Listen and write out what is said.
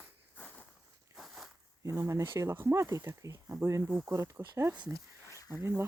Він у мене ще й лахматий такий, аби він був короткошерстний, а він.